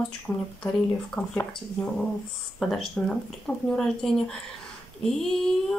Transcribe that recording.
Масочку мне подарили в комплекте в подарочном наборе к дню рождения. И